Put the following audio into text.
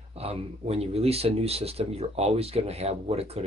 When you release a new system, you're always going to have woulda, coulda,